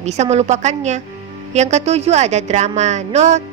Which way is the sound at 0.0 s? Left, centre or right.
Right.